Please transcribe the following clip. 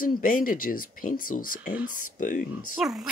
And bandages, pencils and spoons.